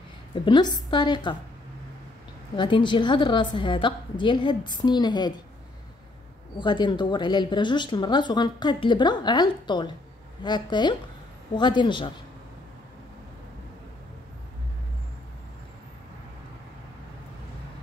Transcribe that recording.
بنفس الطريقة غادي نجي لهاد الراس هذا ديال هاد السنينه هادي، وغادي ندور على البرة جوج المرات وغنقاد البرة على الطول هكايا وغادي نجر.